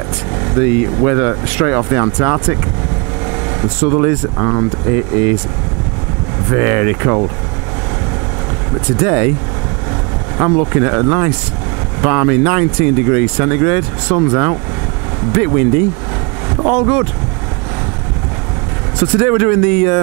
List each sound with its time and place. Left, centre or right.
0.4 s speech: right
3.3 s vehicle: right
4.4 s speech: right
6.5 s speech: right
8.8 s speech: right
10.3 s speech: right
18.9 s speech: centre